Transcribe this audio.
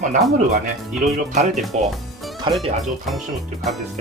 まあ、ナムルはね、いろいろタレで味を楽しむっていう感じですけ